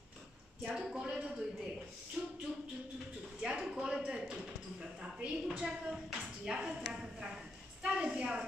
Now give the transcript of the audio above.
Дядо Коледа дойде. Чук, чук, чук, чук, чук. Дядо Коледа е тук. До вратата й го чака и стояка трака, трака. Стане бяла.